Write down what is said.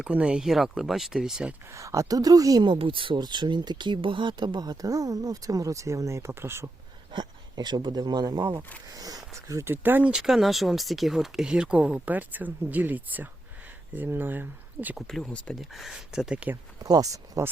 Як у неї геракли, бачите, висять. А то другий, мабуть, сорт, що він такий багато-багато. Ну, в цьому році я в неї попрошу. Ха, якщо буде в мене мало. Скажу: "Тьоть Танечка, нащо вам стільки гіркого перцю? Діліться зі мною". Чи куплю, господі. Це таке. Клас, клас.